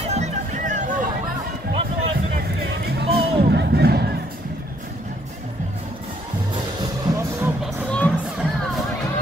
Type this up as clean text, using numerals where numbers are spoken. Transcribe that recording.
Buffalo's the next game. Eat bowl. Buffalo, Buffaloes?